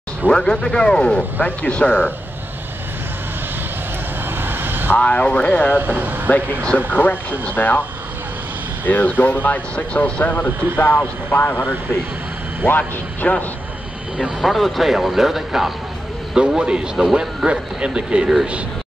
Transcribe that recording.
We're good to go. Thank you, sir. High overhead, making some corrections now, is Golden Knight 607 at 2,500 feet. Watch just in front of the tail, and there they come. The Woodies, the wind drift indicators.